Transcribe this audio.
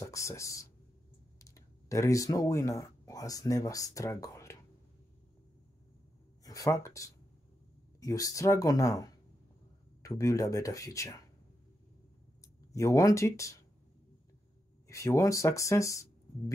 Success. There is no winner who has never struggled. In fact, you struggle now to build a better future. You want it? If you want success,